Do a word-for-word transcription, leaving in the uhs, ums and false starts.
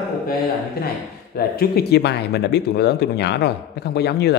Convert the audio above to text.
Ok là như thế này, là trước khi chia bài mình đã biết tụ độ lớn tụ độ nhỏ rồi, nó không có giống như là.